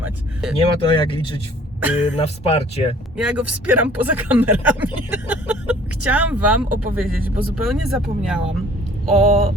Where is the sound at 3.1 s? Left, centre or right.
Centre.